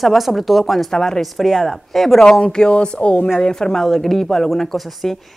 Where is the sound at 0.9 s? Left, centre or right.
Centre.